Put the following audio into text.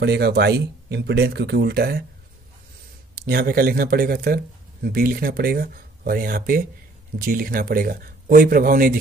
पड़ेगा Y impedance क्योंकि उल्टा है। यहाँ पे क्या लिखना पड़ेगा सर, बी लिखना पड़ेगा और यहाँ पे जी लिखना पड़ेगा। कोई प्रभाव नहीं।